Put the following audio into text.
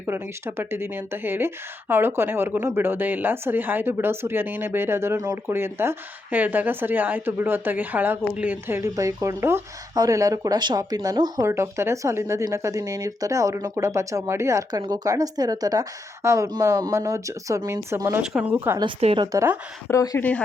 ನನಗೆ ಇಷ್ಟಪಟ್ಟಿದ್ದೀನಿ ಅಂತ ಹೇಳಿ ಅವಳು ಕೊನೆವರೆಗೂ ಬಿಡೋದೇ ಇಲ್ಲ. ಸರಿ ಆಯಿತು ಬಿಡೋ ಸೂರ್ಯ, ನೀನೇ ಬೇರೆ ಯಾವ್ದಾದ್ರು ನೋಡ್ಕೊಳ್ಳಿ ಅಂತ ಹೇಳಿದಾಗ ಸರಿ ಆಯಿತು ಬಿಡು ಅತ್ತಾಗೆ ಹಾಳಾಗೋಗ್ಲಿ ಅಂತ ಹೇಳಿ ಬೈಕೊಂಡು ಅವರೆಲ್ಲರೂ ಕೂಡ ಶಾಪಿಂದನೂ ಹೊರಟೋಗ್ತಾರೆ. ಸೊ ಅಲ್ಲಿಂದ ದಿನಕ್ಕೆ ದಿನ ಏನಿರ್ತಾರೆ ಅವರನ್ನು ಕೂಡ ಬಚಾವ್ ಮಾಡಿ ಯಾರ ಕಣ್ಗೂ ಕಾಣಿಸ್ದೇ ಇರೋ ಥರ, ಮನೋಜ್, ಸೊ ಮೀನ್ಸ್ ಮನೋಜ್ ಕಣ್ಗೂ ಕಾಣಿಸ್ದೇ ಇರೋ ಥರ ರೋಹಿಣಿ.